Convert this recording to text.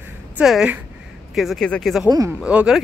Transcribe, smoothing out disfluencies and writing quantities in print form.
即係其實好唔，我覺得。